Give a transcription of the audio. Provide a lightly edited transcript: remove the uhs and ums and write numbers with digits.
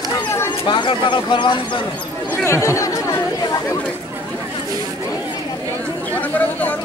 પાકડ પાકડ ફરવાનું પેલું.